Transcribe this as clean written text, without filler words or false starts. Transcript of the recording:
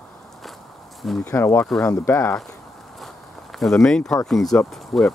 And you kind of walk around the back. Now the main parking's up way up.